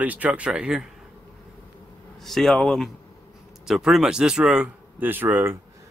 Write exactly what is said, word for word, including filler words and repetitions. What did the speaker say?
These trucks right here. See all of them? So pretty much this row, this row,